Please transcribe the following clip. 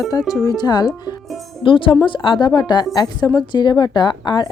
চুই ঝাল, 2 চামচ আদা বাটা, 1 চামচ জিরে বাটা আর